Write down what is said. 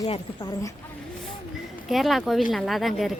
இருக்குது பாருங்கள். கேரளா கோவில் நல்லா தாங்க இருக்குது.